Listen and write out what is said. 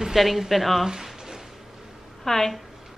The setting's been off. Hi.